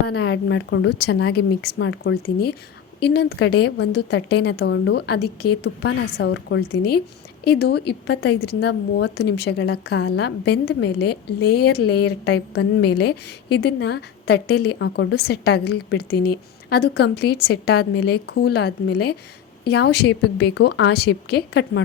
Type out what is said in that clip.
Add ಮಾಡಿಕೊಂಡು ಚೆನ್ನಾಗಿ mix ಮಾಡ್ಕೊಳ್ತೀನಿ. ಇನ್ನೊಂದು ಕಡೆ ಒಂದು ತಟ್ಟೆನ ತೊಗೊಂಡು ಅದಕ್ಕೆ ತುಪ್ಪನ ಸವರ್ಕೊಳ್ತೀನಿ. ಇದು 25ರಿಂದ 30 ನಿಮಿಷಗಳ ಕಾಲ ಬೆಂದ ಮೇಲೆ, layer layer type ಬಂದ ಮೇಲೆ ಇದನ್ನು ತಟ್ಟೆಯಲ್ಲಿ ಹಾಕ್ಕೊಂಡು ಸೆಟ್ ಆಗ್ಲಿಕ್ಕೆ ಬಿಡ್ತೀನಿ. ಅದು ಕಂಪ್ಲೀಟ್ ಸೆಟ್ ಆದಮೇಲೆ, ಕೂಲ್ ಆದಮೇಲೆ ಯಾವ ಶೇಪಿಗೆ ಬೇಕೋ ಆ ಶೇಪ್ಗೆ ಕಟ್.